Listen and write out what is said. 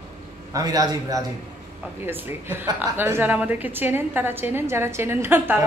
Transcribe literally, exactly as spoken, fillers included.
আমি রাজীব। রাজীব অবভিয়াসলি আপনারা যারা আমাদেরকে চেনেন তারা চেনেন, যারা চেনেন না তারা।